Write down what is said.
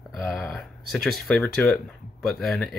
citrusy flavor to it, but then